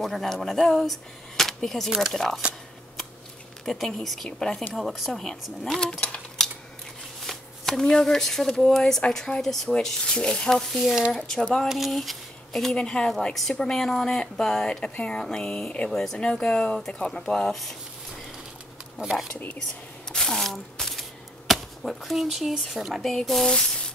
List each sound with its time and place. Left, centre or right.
0.0 s speech: centre
3.6 s speech: centre
4.3 s speech: centre
4.7 s speech: centre
5.2 s speech: centre
7.2 s speech: centre
10.5 s speech: centre
11.2 s speech: centre
11.7 s speech: centre
12.7 s speech: centre
13.3 s speech: centre
17.5 s speech: centre
20.1 s a sound: centre
21.5 s speech: centre